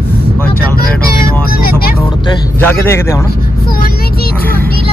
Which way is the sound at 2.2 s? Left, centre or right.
Centre.